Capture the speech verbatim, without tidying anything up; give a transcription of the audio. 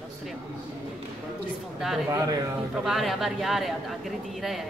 L'austriaco di sfondare, provare a, di provare a variare, ad aggredire.